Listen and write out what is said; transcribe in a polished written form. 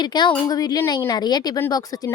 இருக்கேன். உங்கள் வீட்லேயும் நீங்கள் நிறைய டிஃபன் பாக்ஸ் வச்சு.